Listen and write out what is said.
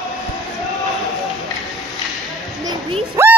Woo!